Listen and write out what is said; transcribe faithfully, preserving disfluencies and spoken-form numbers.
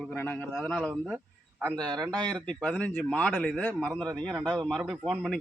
கொடுக்குறேனாங்கிறது. அதனால் வந்து அந்த ரெண்டாயிரத்தி பதினஞ்சு மாடல் இது, மறந்துடாதீங்க. ரெண்டாவது மறுபடியும் ஃபோன் பண்ணி.